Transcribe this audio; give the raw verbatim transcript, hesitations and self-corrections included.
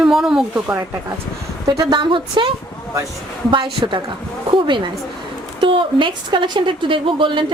মনোমুগ্ধকর একটা কাজ। তো এটার দাম হচ্ছে বাইশশো টাকা, খুবই নাইস। তো নেক্সট কালেকশনটা একটু দেখবো, গোল্ডেন।